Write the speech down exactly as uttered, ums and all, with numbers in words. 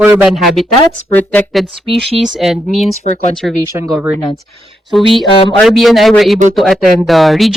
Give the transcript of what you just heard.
Urban Habitats, Protected Species, and Means for Conservation Governance. So we, um, R B and I were able to attend the regional